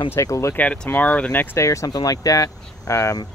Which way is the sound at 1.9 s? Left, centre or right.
Left.